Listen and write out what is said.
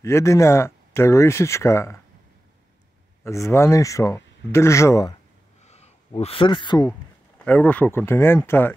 Jedina teroristička zvanično država u srcu evropskog kontinenta.